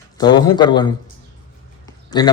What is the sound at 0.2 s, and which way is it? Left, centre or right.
Speech, centre.